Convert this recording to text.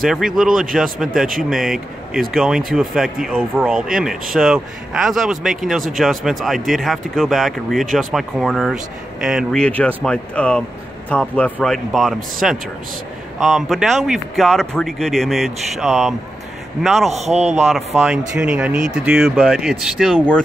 Every little adjustment that you make is going to affect the overall image. So as I was making those adjustments, I did have to go back and readjust my corners and readjust my top left, right, and bottom centers. But now we've got a pretty good image. Not a whole lot of fine tuning I need to do, but it's still worth